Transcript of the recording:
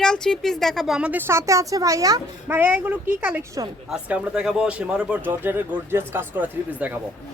Three piece দেখাবো। আমাদের সাথে আছে ভাইয়া। ভাইয়া, এগুলো কি কালেকশন? আজকে আমরা দেখাবো সীমার উপর জর্জেটের গর্জিয়াস কাজ করা থ্রি পিস দেখাবো।